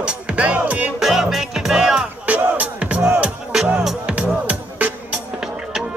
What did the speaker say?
Vem que vem, vem que vem, ó.